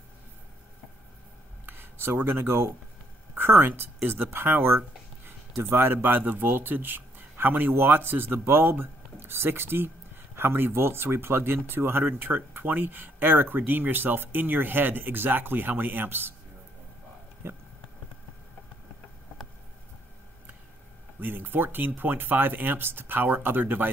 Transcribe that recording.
So we're going to go current is the power divided by the voltage. How many watts is the bulb? 60. How many volts are we plugged into? 120. Eric, redeem yourself in your head exactly how many amps? 0.5. Yep. Leaving 14.5 amps to power other devices.